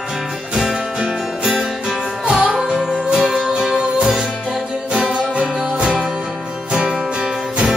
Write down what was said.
Oh, je viens de nord au nord.